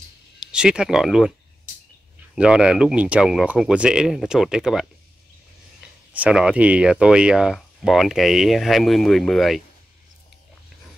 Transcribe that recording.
Suýt thắt ngọn luôn. Do là lúc mình trồng nó không có rễ đấy, nó chột đấy các bạn. Sau đó thì tôi bón cái 20-10-10.